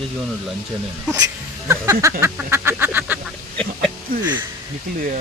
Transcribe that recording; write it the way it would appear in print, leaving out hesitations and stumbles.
ಜೀವನ ಲಂಚನೇ. ನಿಖಿಲ್.